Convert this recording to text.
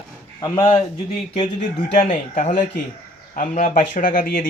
আমরা যদি কেউ যদি দুইটা নেই তাহলে কি আমরা 2200 টাকা দিয়ে দিই।